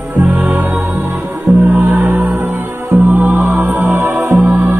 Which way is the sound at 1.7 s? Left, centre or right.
Right.